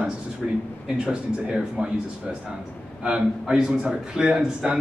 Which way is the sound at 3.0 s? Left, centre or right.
Centre.